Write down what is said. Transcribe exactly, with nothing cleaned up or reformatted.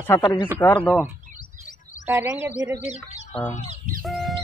अच्छा तरीके से कर दो। करेंगे धीरे धीरे। हाँ।